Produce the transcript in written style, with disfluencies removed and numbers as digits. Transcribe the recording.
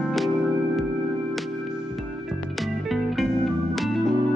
(no speech)